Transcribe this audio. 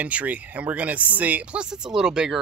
Entry, and we're gonna see, plus it's a little bigger.